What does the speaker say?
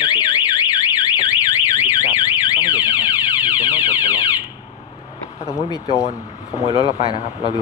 ไม่ติด หยุดจับก็ไม่หยุดนะครับหยุดจนเมื่อกดปลดล็อก ถ้าสมมติมีโจรขโมยรถเราไปนะครับเราลืม